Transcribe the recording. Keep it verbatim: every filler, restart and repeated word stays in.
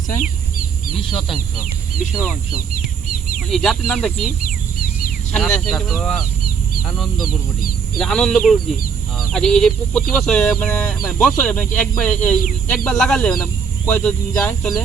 বিশ শতাংশ। বিশ শতাংশ। মানে এই জাতের নামটা কি? সামনে আছে। তো আনন্দ বরবটি। এটা আনন্দ বরবটি। হ্যাঁ। আর এই যে প্রতি বছর মানে মানে বছরে মানে কি একবার এই একবার লাগালে মানে কয়দিন যায় চলে?